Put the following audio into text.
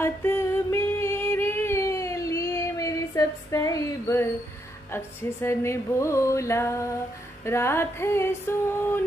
मेरे लिए मेरे सब्सक्राइबर अक्षय सर ने बोला, रात है।